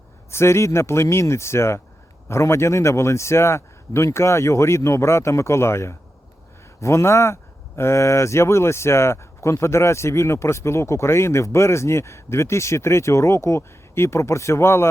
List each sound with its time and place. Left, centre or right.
0.3 s a man's voice: left